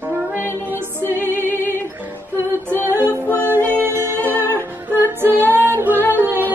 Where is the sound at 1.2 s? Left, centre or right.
Right.